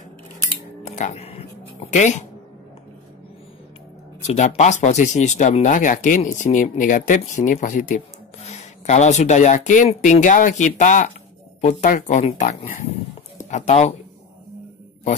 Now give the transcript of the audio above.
Tekan. Oke. Sudah pas, posisinya sudah benar, yakin. Sini negatif, sini positif. Kalau sudah yakin, tinggal kita putar kontaknya atau.